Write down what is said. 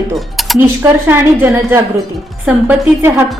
निष्कर्ष आणि जनजागृती. संपत्तीचे हक्क.